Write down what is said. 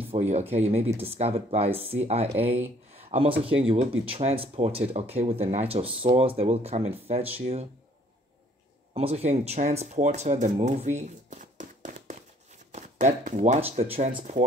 For you, okay? You may be discovered by CIA. I'm also hearing you will be transported, okay, with the Knight of Swords. They will come and fetch you. I'm also hearing Transporter, the movie. That watch the Transporter.